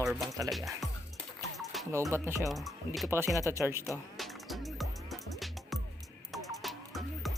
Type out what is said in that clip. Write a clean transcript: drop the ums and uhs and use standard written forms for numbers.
Power bank talaga. Lowbat na siya oh. Hindi ko pa kasi nata-charge to.